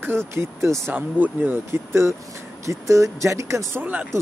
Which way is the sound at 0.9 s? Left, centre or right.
Right.